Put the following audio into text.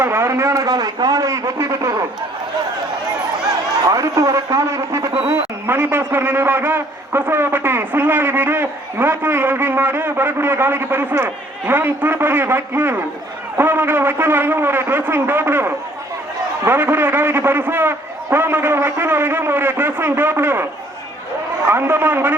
அருமையான காலை, காலை வெற்றி பெற்றது. அடுத்து வர காலை வெற்றி பெற்றது. மணிபாஸ்கர் நினைவாக கொசவப்பட்டி சில்லாளி வீடு மேற்கு எல்வின் மாடு. வரக்கூடிய காலைக்கு பரிசு எம் திருப்பதி வக்கீல், குலமங்கலம் வக்கீல் வழங்கும் ஒரு ட்ரெஸ்ஸிங் டேபிள். வரக்கூடிய காலைக்கு பரிசு குலமங்கலம் வக்கீல் வழங்கும் ஒரு ட்ரெஸ்ஸிங் டேபிள். அந்தமான் மணி.